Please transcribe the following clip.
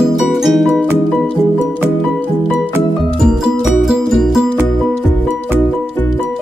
(no speech)